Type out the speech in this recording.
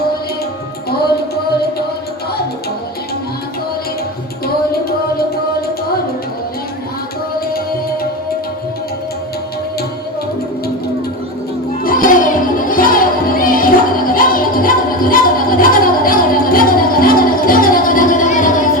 ಕೋಲು ಕೋಲು ಕೋಲು ಕೋಲು ಕೋಲಣ್ಣ ಕೋಲೆ, ಕೋಲು ಕೋಲು ಕೋಲು ಕೋಲು ಕೋಲಣ್ಣ ಕೋಲೆ.